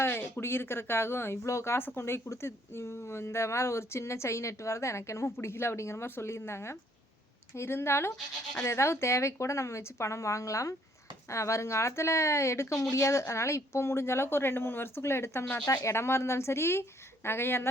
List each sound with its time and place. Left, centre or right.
0.0 s speech: left
15.6 s speech: left